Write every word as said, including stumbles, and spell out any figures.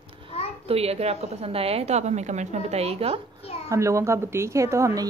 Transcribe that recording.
तो ये अगर आपको पसंद आया है तो आप हमें कमेंट्स में बताइएगा। हम लोगों का बुटीक है तो हमने।